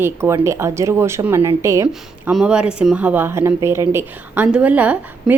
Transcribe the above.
ఎక్కువ అండి. అజరఘోషం అని అంటే అమ్మవారి సింహవాహనం పేరండి. అందువల్ల మీరు